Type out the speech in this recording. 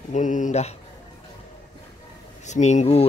Mun dah seminggu.